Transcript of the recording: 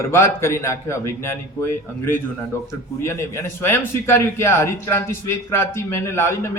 બરબાદ કરી નાખ્યો આ વૈજ્ઞાનિકોએ, અંગ્રેજોના ડોક્ટર કુરિયને. એને સ્વયં સ્વીકાર્યું કે આ હરિત ક્રાંતિ, શ્વેત ક્રાંતિ મેને લાવીને.